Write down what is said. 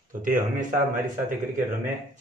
તો તે હંમેશા મારી સાથે ક્રિકેટ રમે.